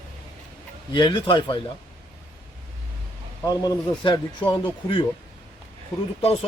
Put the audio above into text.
Yerli tayfayla harmanımıza serdik. Şu anda kuruyor. Kuruduktan sonra